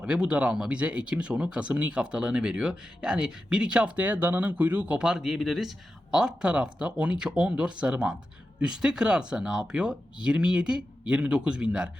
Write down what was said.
Ve bu daralma bize Ekim sonu Kasım'ın ilk haftalarını veriyor. Yani 1-2 haftaya dananın kuyruğu kopar diyebiliriz. Alt tarafta 12-14 sarı bant. Üste kırarsa ne yapıyor? 27-29 binler.